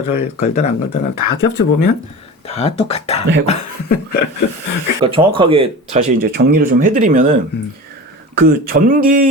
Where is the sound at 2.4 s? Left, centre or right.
Centre.